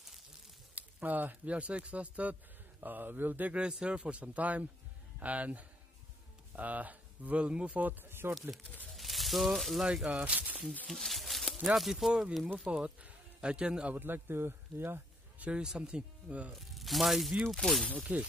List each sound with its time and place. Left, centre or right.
0.7 s speech: right
3.5 s speech: centre
8.0 s speech: right
8.9 s speech: centre
10.2 s speech: right
10.9 s speech: centre
13.9 s speech: right
15.3 s a sound: right
15.6 s speech: centre
16.5 s speech: centre
18.1 s speech: right